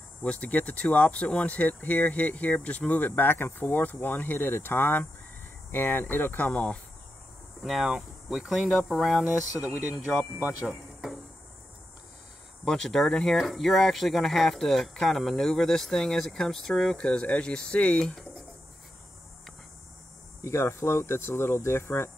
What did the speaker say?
was to get the two opposite ones, hit here, hit here, just move it back and forth, one hit at a time, and it'll come off. Now, we cleaned up around this so that we didn't drop a bunch of dirt in here. You're actually going to have to kind of maneuver this thing as it comes through, because as you see, you got a float that's a little different.